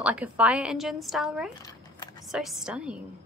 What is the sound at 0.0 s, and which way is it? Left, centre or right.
A woman's voice, centre.